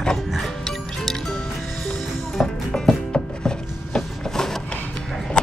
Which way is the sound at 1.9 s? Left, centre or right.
Centre.